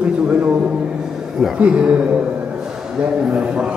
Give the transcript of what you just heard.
انه فيه دائما الفرحة.